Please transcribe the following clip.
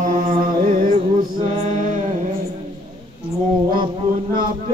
हुसैन वो अपना।